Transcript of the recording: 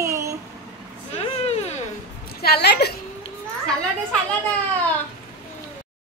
Salad, salad, salad.